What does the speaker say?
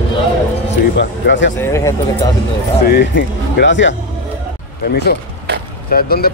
Sí, pa. Gracias. Ese es el gesto que estaba haciendo. Sí, gracias. Permiso. ¿Sabes dónde?